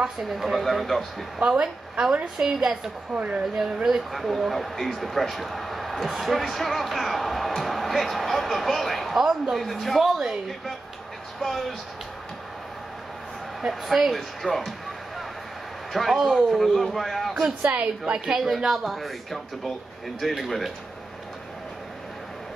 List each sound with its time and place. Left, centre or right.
0.2 s speech: centre
1.4 s a woman's voice: centre
3.2 s a woman's voice: right
3.5 s a woman's voice: centre
11.4 s speech: centre
13.6 s a woman's voice: centre
15.9 s speech: centre
17.3 s a woman's voice: centre
18.6 s speech: centre